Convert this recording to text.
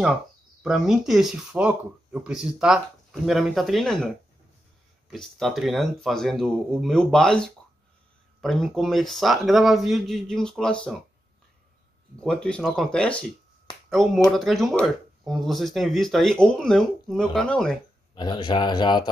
Ó, pra mim ter esse foco, eu preciso estar, primeiramente, tá treinando, né? Preciso estar treinando, fazendo o meu básico, pra mim começar a gravar vídeo de musculação. Enquanto isso não acontece, é humor atrás de humor. Como vocês têm visto aí, ou não, no meu canal, né? Mas já.